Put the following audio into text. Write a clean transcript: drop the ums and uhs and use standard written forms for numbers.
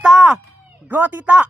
Ta! Go, tita!